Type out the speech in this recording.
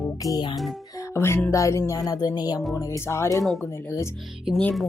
പോവുകയാണ്. അപ്പോൾ എന്തായാലും ഞാൻ അത് തന്നെ ചെയ്യാൻ പോകണം ഗൈസ്. ആരെയും നോക്കുന്നില്ല ഗൈസ്. ഇനി.